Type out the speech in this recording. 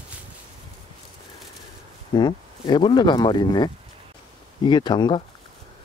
응? 애벌레가 한 마리 있네. 이게 단가?